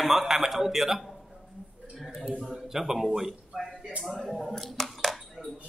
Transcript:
មកថែមមួយចុងទៀតណាអញ្ចឹង6។